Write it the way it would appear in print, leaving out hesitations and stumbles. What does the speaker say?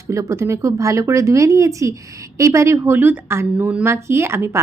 প্রথমে খুব ভালো করে ধুয়ে নিয়েছি। এইবারে হলুদ আর নুন মাখিয়ে আমি।